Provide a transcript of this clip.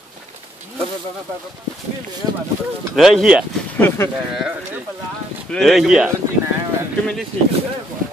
เหลือไอ้เหี้ย เหลือไอ้เหี้ย ก็ไม่ได้สิ